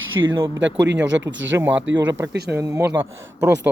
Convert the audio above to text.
Щільно буде коріння вже тут зжимати, його вже практично можна просто.